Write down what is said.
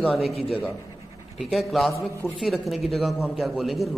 लगाने की जगह, ठीक है, क्लास में कुर्सी रखने की जगह को हम क्या बोलेंगे?